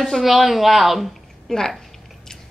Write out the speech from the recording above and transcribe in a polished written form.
It's really loud. Okay.